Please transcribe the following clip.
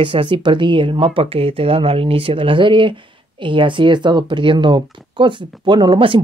Así perdí el mapa que te dan al inicio de la serie. Y así he estado perdiendo cosas. Bueno, lo más